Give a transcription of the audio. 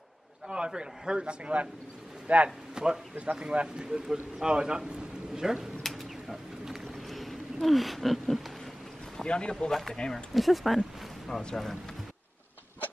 Oh, I freaking hurt. There's nothing left. Dad. What? There's nothing left. Oh, it's not? You sure? You don't need to pull back the hammer. This is fun. Oh, it's right here.